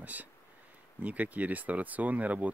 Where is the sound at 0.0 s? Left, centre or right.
Right.